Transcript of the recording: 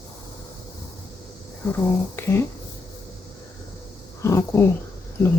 이렇게 하고.